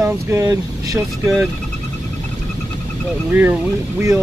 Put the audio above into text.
Sounds good, shifts good. That rear wheel